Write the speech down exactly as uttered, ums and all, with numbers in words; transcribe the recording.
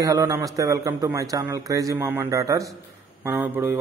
Hello నమస్తే, welcome to my channel Crazy Mom and Daughters. మనం ఇప్పుడు.